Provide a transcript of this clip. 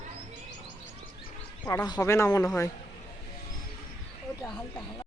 পাড়া হবে না মনে হয়। ওটা হালকা।